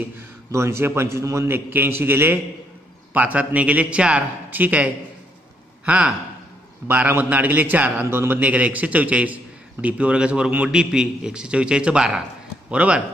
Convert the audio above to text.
225मधून 81 गेले, 5त गेले 4, ठीक आहे. हां, 12मधनं 8 गेले 4 आणि 2मधनं गेले 144. DP वर्गाचं वर्गमूळ DP 144 12, बरोबर.